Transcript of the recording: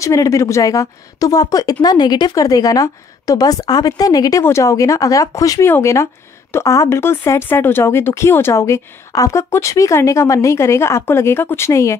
Minute भी रुक जाएगा तो वो आपको इतना नेगेटिव कर देगा ना, तो बस आप इतने नेगेटिव हो जाओगे ना, अगर आप खुश भी होगे ना तो आप बिल्कुल सैड सैड हो जाओगे, दुखी हो जाओगे, आपका कुछ भी करने का मन नहीं करेगा, आपको लगेगा कुछ नहीं है।